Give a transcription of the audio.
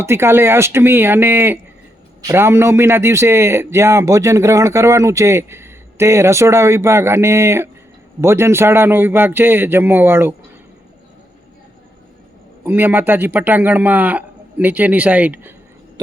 આવતીકાલે અષ્ટમી અને રામનવમીના દિવસે જ્યાં ભોજન ગ્રહણ કરવાનું છે તે રસોડા વિભાગ અને ભોજનશાળાનો વિભાગ છે જમવાવાળો, ઉમિયા માતાજી પટાંગણમાં નીચેની સાઈડ.